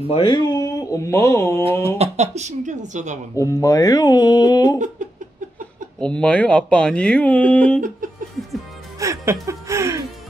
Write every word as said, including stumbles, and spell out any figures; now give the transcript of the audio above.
엄마예요, 엄마. 신기해서 쳐다본다. 엄마예요. 엄마예요, 아빠 아니에요.